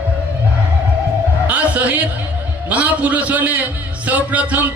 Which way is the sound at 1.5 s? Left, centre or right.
Centre.